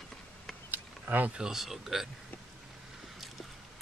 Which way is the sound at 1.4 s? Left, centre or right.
Centre.